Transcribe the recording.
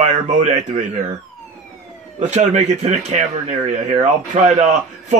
Fire mode activate here. Let's try to make it to the cavern area here. I'll try to